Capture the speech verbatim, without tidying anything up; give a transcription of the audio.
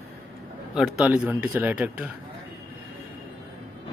अड़तालीस घंटे चला है ट्रैक्टर।